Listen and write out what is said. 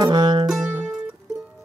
(no speech)